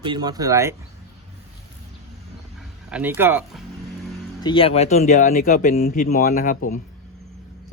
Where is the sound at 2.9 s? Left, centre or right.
Centre.